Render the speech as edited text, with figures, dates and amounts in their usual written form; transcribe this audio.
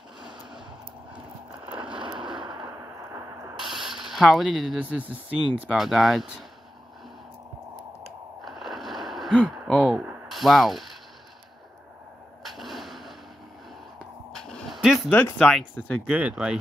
How did this is the scenes about that? Oh, wow. This looks like it's a good right